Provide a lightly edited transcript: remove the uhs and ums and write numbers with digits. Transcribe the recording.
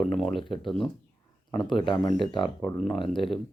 കൊണ്ട് മുകളിൽ കെട്ടുന്നു. തണുപ്പ് കിട്ടാൻ വേണ്ടി ടാർപോളിനോ എന്തെങ്കിലും.